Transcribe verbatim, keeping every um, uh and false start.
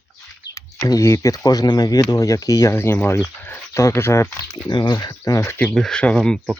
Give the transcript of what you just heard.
І під кожним відео, які я знімаю. Також е, е, хотів би ще вам.